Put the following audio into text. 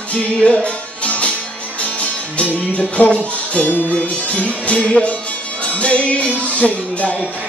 Dear. May the coast always be clear. May you sing like